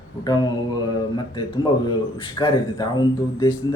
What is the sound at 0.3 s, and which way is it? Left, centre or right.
Speech, centre.